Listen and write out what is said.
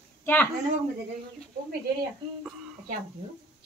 क्या? क्या हो?